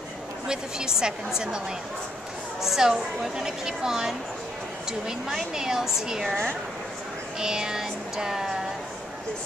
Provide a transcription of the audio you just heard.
With a few seconds in the lamp. So we're going to keep on doing my nails here, and